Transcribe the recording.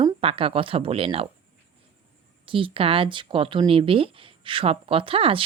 পাকা কথা বলে নাও। কি কাজ, কত নেবে, সব কথা আজ।